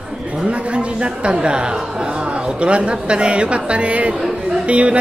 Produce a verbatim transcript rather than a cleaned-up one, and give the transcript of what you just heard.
こんな感じになったんだ、あー大人になったね、よかったねっていう。